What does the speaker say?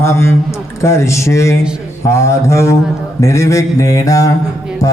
అహం కరిష్యే ఆదౌ నిర్విఘ్నేన.